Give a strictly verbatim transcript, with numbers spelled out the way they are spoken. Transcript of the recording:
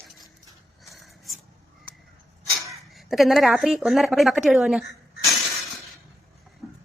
ഇതൊക്കെ ഇന്നലെ രാത്രി ഒന്നര മക്കളെ ബക്കറ്റ് എഴുതുവാ.